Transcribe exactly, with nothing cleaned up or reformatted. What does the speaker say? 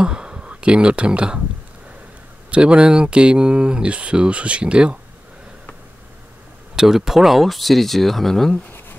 게임 놀이터입니다. 자, 이번에는 게임 뉴스 소식인데요. 자, 우리 폴아웃 시리즈 하면은